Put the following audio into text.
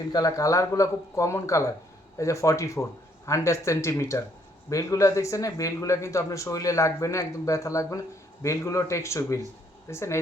কালারগুলো খুব common colour. এই যে 44 100 সেন্টিমিটার বেলগুলো দেখছেন না, বেলগুলো কিন্তু আপনার শরীরে লাগবে না, একদম ব্যথা লাগবে না। বেলগুলো টেকসই বেল, দেখছেন।